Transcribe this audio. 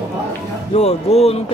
Jogou, não.